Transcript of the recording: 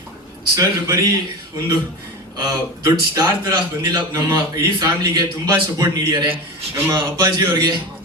Sir ಬರೀ ಒಂದು ದೊಡ್ಡ ಸ್ಟಾರ್ ತರ ಬಂದಿಲ್ಲ, ನಮ್ಮ ಇಡೀ ಫ್ಯಾಮಿಲಿಗೆ ತುಂಬಾ ಸಪೋರ್ಟ್ ನೀಡಿದ್ದಾರೆ. ನಮ್ಮ ಅಪ್ಪಾಜಿ ಅವ್ರಿಗೆ.